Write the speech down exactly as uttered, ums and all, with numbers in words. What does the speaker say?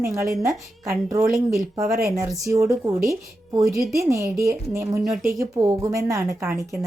നിങ്ങളിന്ന് controlling will power എനർജിയോട് കൂടി പൊരുതി നേടി മുന്നോട്ടേക്ക് പോകുമെന്നാണ് കാണിക്കുന്നത്.